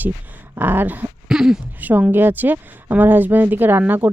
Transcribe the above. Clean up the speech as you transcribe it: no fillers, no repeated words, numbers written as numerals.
আর সঙ্গে আছে আমার হাজব্যান্ডের দিকে রান্না।